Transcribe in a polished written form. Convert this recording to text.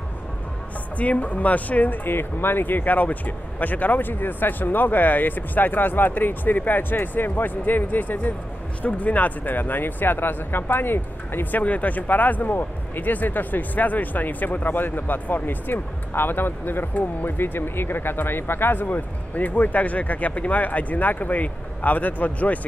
Steam Machine и их маленькие коробочки. Вообще коробочек здесь достаточно много. Если посчитать: раз, два, три, четыре, пять, шесть, семь, восемь, девять, 10, 11, штук 12, наверное. Они все от разных компаний, они все выглядят очень по-разному. Единственное то, что их связывает, что они все будут работать на платформе Steam. А вот там вот наверху мы видим игры, которые они показывают. У них будет также, как я понимаю, одинаковый вот этот вот джойстик.